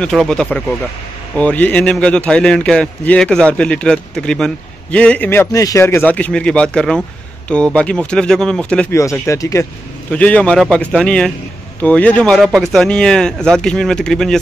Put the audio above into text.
में थोड़ा बहुत फ़र्क होगा। और ये NM का जो थाईलैंड का है ये 1000 रुपये लीटर है तकरीबन। ये मैं अपने शहर के आज़ाद कश्मीर की बात कर रहा हूँ, तो बाकी मुख्तलिफ़ जगहों में मुख्तलिफ भी हो सकता है, ठीक है। तो जो हमारा पाकिस्तानी है, तो ये जो हमारा पाकिस्तानी है आज़ाद कश्मीर में तकरीबन ये।